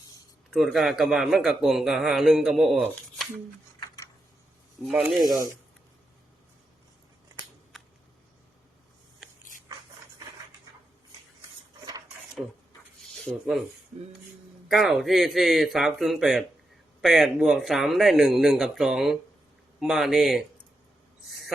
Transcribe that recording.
สูตรกากบาทมันกะกลมกะ 51 ก็บ่ออก บัดนี้ก็ สูตรมัน 944308 8 บวก 3 ได้ 1 1 กับ 2 บาดนี้